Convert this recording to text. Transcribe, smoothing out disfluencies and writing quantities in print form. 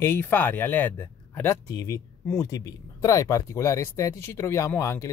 E i fari a LED adattivi multibeam. Tra i particolari estetici troviamo anche le